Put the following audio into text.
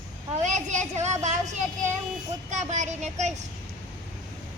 હવે જે જવાબ આવશે તે હું કૂદકા મારીને કહીશ.